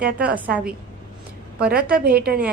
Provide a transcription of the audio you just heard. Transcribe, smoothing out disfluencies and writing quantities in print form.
असावी. परत भेटण्या.